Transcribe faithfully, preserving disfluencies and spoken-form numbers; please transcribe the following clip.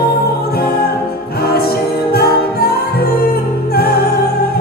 다시 만나는 날.